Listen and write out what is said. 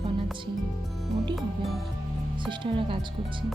বানাচ্ছি, ওটি হবে আর সিস্টাররা কাজ করছে।